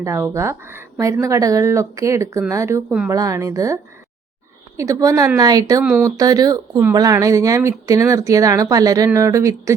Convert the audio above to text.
ഉണ്ടാവുക. മരുന്ന് കടകളിലൊക്കെ എടുക്കുന്ന ഒരു കുമ്പളാണിത്. ഇതിപ്പോൾ നന്നായിട്ട് മൂത്തൊരു കുമ്പളാണ്. ഇത് ഞാൻ വിത്തിന് നിർത്തിയതാണ്. പലരും എന്നോട് വിത്ത്